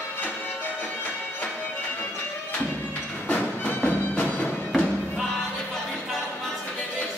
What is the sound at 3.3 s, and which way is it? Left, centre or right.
Music, left.